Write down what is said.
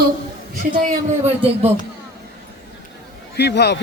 সেটাই আমরা এবার দেখব। ফিফা।